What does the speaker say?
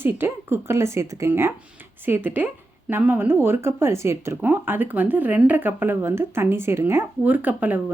குக்கரில் சேர்த்துக்குங்க. சேர்த்துட்டு நம்ம வந்து 1 கப் அரிசி எடுத்துருக்கோம். அதுக்கு வந்து 2.5 கப்பளவு வந்து தண்ணி சேருங்க. 1 கப்பளவு.